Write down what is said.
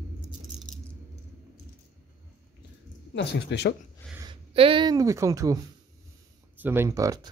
Nothing special. And we come to the main part.